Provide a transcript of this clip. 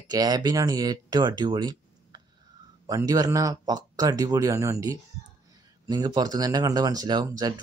ക്യാബിനാണ് ഏറ്റവും അടിപൊളി. വണ്ടി പറഞ്ഞാൽ പക്ക അടിപൊളിയാണ് വണ്ടി. നിങ്ങൾക്ക് പുറത്തുനിന്ന് തന്നെ കണ്ട് മനസ്സിലാവും.